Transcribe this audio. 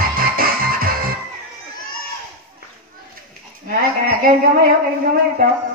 Ay, kaya gamay, oh, kaya gamay ito.